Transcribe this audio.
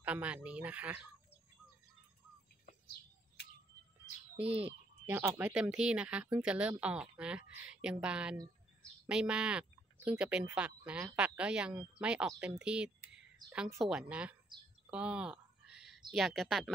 ประมาณนี้นะคะ นี่ยังออกไม่เต็มที่นะคะ เพิ่งจะเริ่มออกนะ ยังบาน ไม่มาก เพิ่งจะเป็นฝักนะ ฝักก็ยังไม่ออกเต็มที่ ทั้งสวนนะ ก็ อยากจะตัด